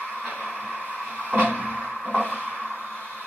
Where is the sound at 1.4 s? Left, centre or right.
Left.